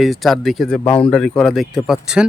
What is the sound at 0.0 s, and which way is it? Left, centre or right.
Speech, centre.